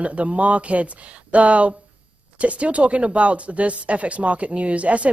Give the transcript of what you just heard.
The markets. Still talking about this FX market news,